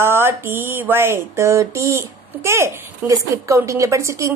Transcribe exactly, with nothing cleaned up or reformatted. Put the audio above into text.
R T Y thirty. Okay, இங்க skip கவுண்டிங்ல படிச்சிருக்கீங்க.